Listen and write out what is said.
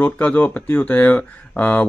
Road का जो पट्टी होता है।